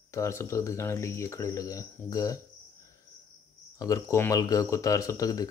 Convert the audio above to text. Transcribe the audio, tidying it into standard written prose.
तार सप्तक दिखाने के लिए ये खड़े लगे ग। अगर कोमल ग को तार सप्तक।